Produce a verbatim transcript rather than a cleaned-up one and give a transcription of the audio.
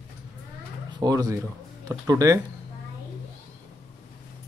four zero. तो today.